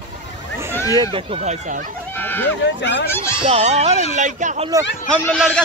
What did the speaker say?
ये देखो भाई साहब, लड़का हम लोग लड़का।